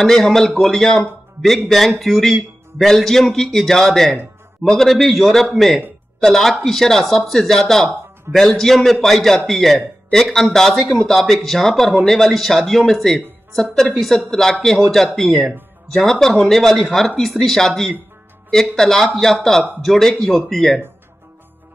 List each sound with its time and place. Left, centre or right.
0.0 s a man's voice: centre